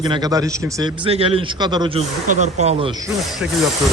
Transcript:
Bugüne kadar hiç kimseye bize gelin şu kadar ucuz, bu kadar pahalı, şunu şu şekilde yapıyoruz.